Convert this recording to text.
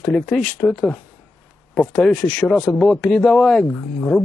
Электричество — это, повторюсь еще раз, это была передовая.